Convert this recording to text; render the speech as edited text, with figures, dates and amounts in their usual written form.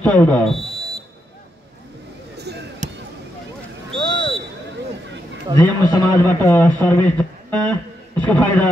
14। GM समाजबाट service, यसको फाइदा।